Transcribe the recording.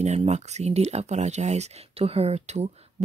And Maxine did apologize to her too.